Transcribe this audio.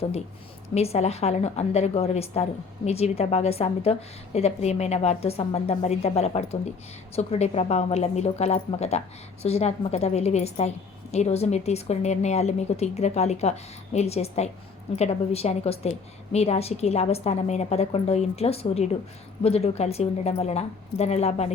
మీ సలహాలను అందరూ గౌరవిస్తారు. మీ జీవిత భాగస్వామితో లేదా ప్రియమైన వారితో సంబంధం మరింత బలపడుతుంది. శుక్రుడి ప్రభావం వల్ల మీలో కళాత్మకత, సృజనాత్మకత వెల్లివిరుస్తాయి. ఈరోజు మీరు తీసుకునే నిర్ణయాలు మీకు దీర్ఘకాలిక మేలు చేస్తాయి. ఇంకా డబ్బు విషయానికి వస్తే మీ రాశికి లాభస్థానమైన 11వ ఇంట్లో సూర్యుడు, బుధుడు కలిసి ఉండడం వలన ధనలాభానికి.